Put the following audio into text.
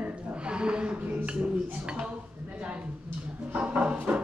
And Medani.